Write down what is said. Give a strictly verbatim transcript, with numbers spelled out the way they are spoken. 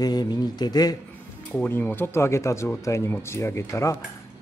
えー、右手で後輪をちょっと上げた状態に持ち上げたら、